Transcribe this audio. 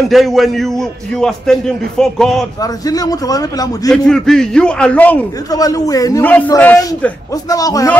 Day when you are standing before God, it will be you alone. No friend, no.